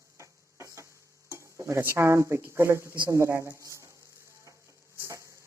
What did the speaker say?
बघा छानपैकी कलर किती सुंदर आला.